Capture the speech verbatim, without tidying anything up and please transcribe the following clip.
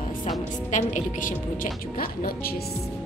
Some STEM education project juga, not just.